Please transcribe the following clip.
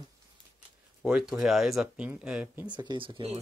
R$ 8 a pinça, que é isso aqui, amor?